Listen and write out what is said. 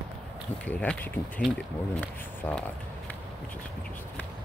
Okay, it actually contained it more than I thought, which is interesting.